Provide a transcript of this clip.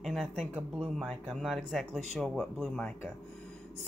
And I think a blue mica. I'm not exactly sure what blue mica.